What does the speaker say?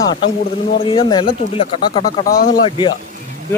ആട്ടം കൂടുതലെന്ന് പറഞ്ഞു കഴിഞ്ഞാൽ നിലം തൊട്ടില്ല, കട കട കടാന്നുള്ള അടിയാ. ഇത്.